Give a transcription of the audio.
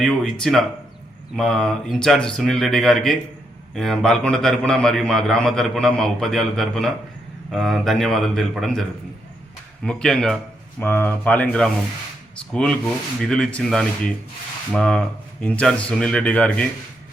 మరియు ఇచ్చిన మా ఇన్ఛార్జ్ సునీల్ రెడ్డి గారికి బాల్కొండ తరపున మరియు మా గ్రామ తరపున, మా ఉపాధ్యాయుల తరపున ధన్యవాదాలు తెలపడం జరుగుతుంది. ముఖ్యంగా మా పాలెం గ్రామం స్కూల్కు విధులు ఇచ్చిన దానికి మా ఇన్ఛార్జ్ సునీల్ రెడ్డి గారికి.